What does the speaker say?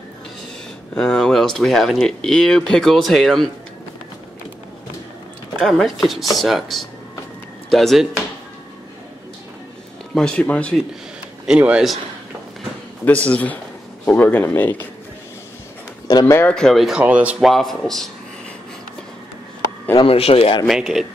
What else do we have in here? Ew, pickles, hate them. God, my kitchen sucks. Does it? My feet, my feet. Anyways, this is what we're going to make. In America, we call this waffles. And I'm going to show you how to make it.